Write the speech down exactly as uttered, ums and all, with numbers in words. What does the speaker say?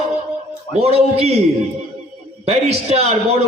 বড় উকিল, ব্যারিস্টার, বড়।